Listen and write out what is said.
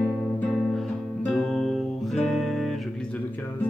Do, Ré, je glisse de deux cases.